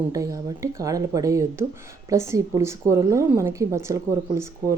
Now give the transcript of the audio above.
ఉంటాయి కాబట్టి కాడలు పడేయొద్దు. ప్లస్ ఈ పులుసు కూరలో మనకి బచ్చల కూర పులుసు కూర.